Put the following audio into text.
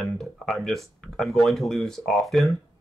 I'm going to lose often.